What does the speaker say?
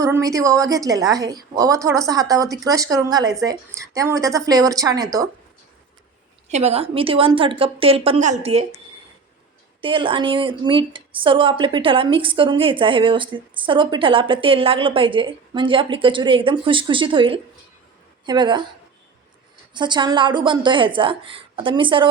भरून मी इथे ओवा घेतलेला आहे. ओवा थोडासा हातावरती क्रश करून घालायचा आहे, त्यामुळे त्याचा फ्लेवर छान येतो. हे बघा, मी ते 1/3 कप तेल पण घालते आहे. तेल आणि मीठ सर्व आपल्या पिठाला मिक्स करून घ्यायचं आहे व्यवस्थित. सर्व पिठाला आपलं तेल लागलं पाहिजे, म्हणजे आपली कचोरी एकदम खुशखुशीत होईल. हे बघा, असा छान लाडू बनतो ह्याचा. आता मी सर्व.